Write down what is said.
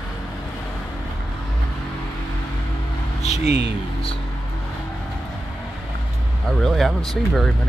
Jeez. I really haven't seen very many.